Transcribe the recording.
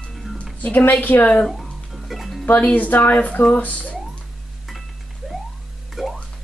You can make your buddies die, of course.